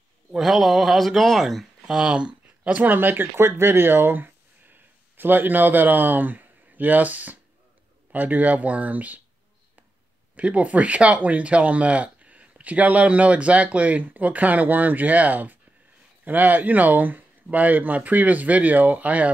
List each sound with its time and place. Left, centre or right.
0.4 s speech: centre
2.1 s a sound: right
2.7 s speech: right
3.4 s a man's voice: right
10.3 s speech: right